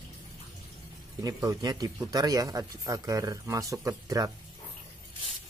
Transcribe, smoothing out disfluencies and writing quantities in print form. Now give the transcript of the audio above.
Ini bautnya diputar ya agar masuk ke drat.